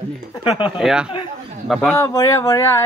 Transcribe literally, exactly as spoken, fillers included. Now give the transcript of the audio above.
এয়া বাপন। বঢ়িয়া বঢ়িয়া।